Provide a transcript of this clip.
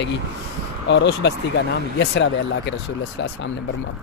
और उस बस्ती का नाम यसरब है। अल्लाह के रसूल सल्लल्लाहु अलैहि वसल्लम ने।